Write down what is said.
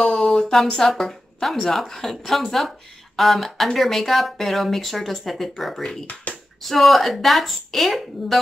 So thumbs up, or thumbs up, thumbs up under makeup, pero make sure to set it properly. So that's it.